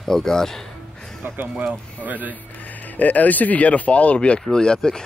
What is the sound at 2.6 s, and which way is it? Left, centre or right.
Speech, left.